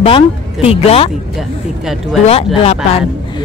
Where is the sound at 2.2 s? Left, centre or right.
Left.